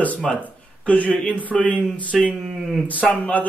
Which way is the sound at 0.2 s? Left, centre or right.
Centre.